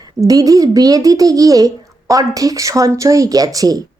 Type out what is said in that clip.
দিদির বিয়ে দিতে গিয়ে অর্ধেক সঞ্চয়ই গেছে।